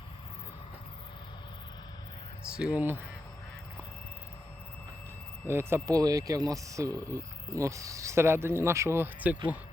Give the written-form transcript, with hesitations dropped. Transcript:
В цілому. Це поле, яке в нас, ну, всередині нашого циклу.